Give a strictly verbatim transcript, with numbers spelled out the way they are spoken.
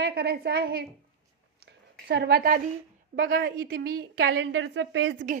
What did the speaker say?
काय करायचं आहे, सर्वात आधी बघा इथे मी कॅलेंडरचं पेज घेत.